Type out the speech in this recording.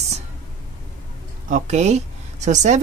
Okay, so 7.